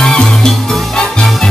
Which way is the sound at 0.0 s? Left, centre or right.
Centre.